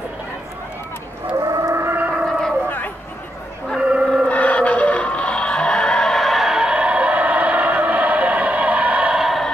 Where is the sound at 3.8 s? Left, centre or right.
Centre.